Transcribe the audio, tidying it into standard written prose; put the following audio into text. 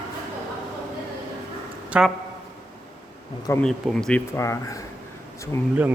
ครับ แล้วก็มีปุ่มสีฟ้า ชมเรื่อง